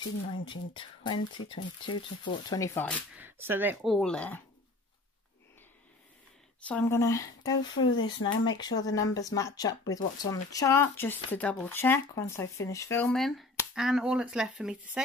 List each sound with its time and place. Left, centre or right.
0.7 s speech: centre
6.7 s speech: centre
7.8 s speech: left
8.5 s speech: centre